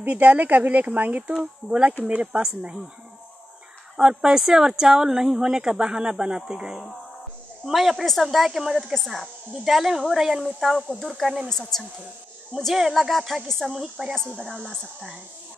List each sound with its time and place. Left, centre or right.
0.0 s speech: right
3.9 s a woman's voice: centre
10.9 s a woman's voice: centre
12.7 s a woman's voice: centre
14.1 s a woman's voice: centre